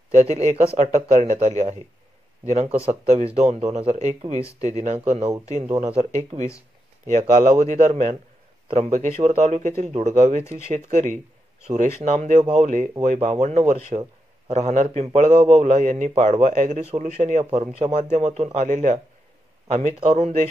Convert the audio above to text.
त्यातील एकास अटक करण्यात आली आहे. दिनांक 27/2/2021 ते दिनांक 9/3/2021 या कालावधी दरम्यान त्र्यंबकेश्वर तालुक्यातील दुडगाव येथील शेतकरी सुरेश नामदेव भावले, वय 52 वर्ष, राहणार पिंपळगाव बावला यांनी पाडवा ॲग्री सोल्युशन या फर्मच्या माध्यमातून आलेल्या अमित अरुण.